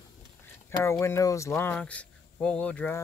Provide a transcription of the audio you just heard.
Power windows, locks, four-wheel drive.